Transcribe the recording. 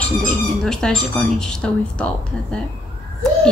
Ndihni, ndoshta e shikoni që është ujë ftohtë edhe.